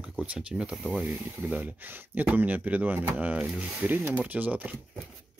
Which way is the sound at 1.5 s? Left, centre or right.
Right.